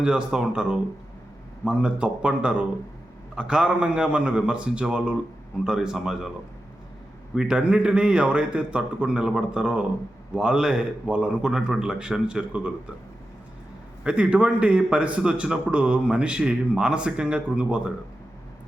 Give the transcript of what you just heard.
చేస్తూ ఉంటారు, మనల్ని తప్పు అంటారు, అకారణంగా మనల్ని విమర్శించే వాళ్ళు ఉంటారు ఈ సమాజంలో. వీటన్నిటినీ ఎవరైతే తట్టుకొని నిలబడతారో వాళ్ళే వాళ్ళు అనుకున్నటువంటి లక్ష్యాన్ని చేరుకోగలుగుతారు. అయితే ఇటువంటి పరిస్థితి వచ్చినప్పుడు మనిషి మానసికంగా కృంగిపోతాడు.